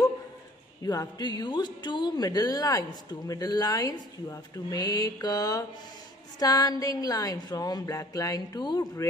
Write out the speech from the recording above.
You have to use two middle lines. Two middle lines. You have to make a standing line from black line to red.